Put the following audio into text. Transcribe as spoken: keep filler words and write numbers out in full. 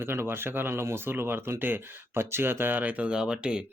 ఎందుకంటే వర్షాకాలంలో ముసుర్లు పడుతుంటే పచ్చిగా తయారవుతుంది కాబట్టి.